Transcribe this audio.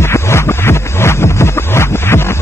(no speech)